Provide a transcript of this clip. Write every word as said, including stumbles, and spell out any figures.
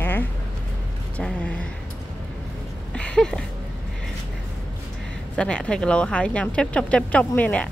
ចា សអ្នកធ្វើគីឡូហើយញ៉ាំជិបចប់ជិបចប់មានអ្នក។